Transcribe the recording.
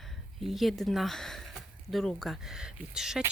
Jedna, druga i trzecia.